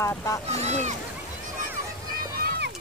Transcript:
Bata.